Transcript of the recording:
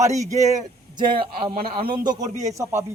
বাড়ি গিয়ে যে মানে আনন্দ করবি, এসব পাবি।